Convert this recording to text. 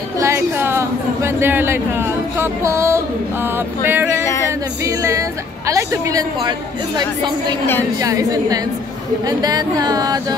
Like when they're like a couple, parents and the villains. I like the villain part. It's like something intense. Yeah, it's intense. And then the